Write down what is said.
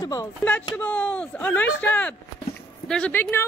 Vegetables. Vegetables. Oh, nice job. There's a big no.